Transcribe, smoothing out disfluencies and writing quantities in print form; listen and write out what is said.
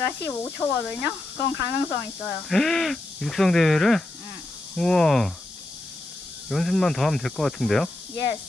15초거든요? 그건 가능성 있어요. 육상 대회를? 응. 우와, 연습만 더 하면 될 것 같은데요? Yes.